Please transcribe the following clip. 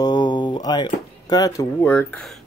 So I got to work.